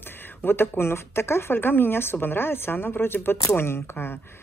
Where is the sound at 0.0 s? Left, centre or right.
Left.